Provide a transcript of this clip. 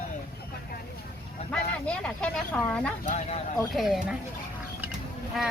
ไม่ไม่เนี่ยแหละแค่นี้พอนะ ได้ได้ โอเคนะ